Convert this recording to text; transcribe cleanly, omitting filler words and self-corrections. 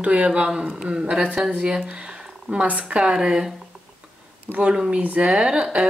Prezentuję Wam recenzję maskary Volumizer.